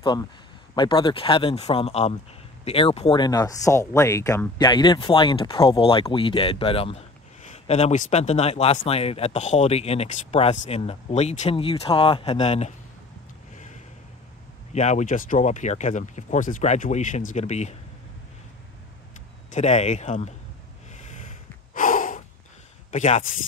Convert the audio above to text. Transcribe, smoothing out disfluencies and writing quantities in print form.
My brother Kevin from the airport in Salt Lake. Yeah, he didn't fly into Provo like we did, but and then we spent the night last night at the Holiday Inn Express in Layton, Utah, and then, yeah, we just drove up here because, of course, his graduation is going to be today. But yeah, it's